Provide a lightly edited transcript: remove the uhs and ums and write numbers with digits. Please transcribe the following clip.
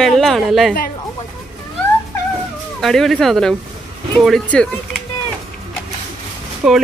വെള്ളമാണല്ലേ? അടിപൊളി സാധനം. പൊളിച്ച്.